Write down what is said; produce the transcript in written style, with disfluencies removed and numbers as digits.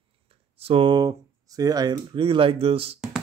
So say I really like this.